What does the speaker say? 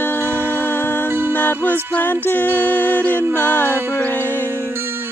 That was planted in my brain.